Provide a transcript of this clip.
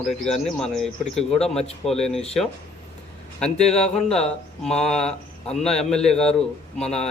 రెడ్డి గారిని మనం ఇప్పటికీ కూడా మర్చిపోలేని విషయం. అంతేకాకుండా మా అన్న ఎమ్మెల్యే గారు మన